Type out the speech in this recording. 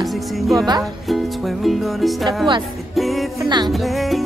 Boba? Udah puas? Senang?